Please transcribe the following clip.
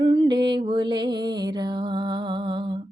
ఉండేవులేరా.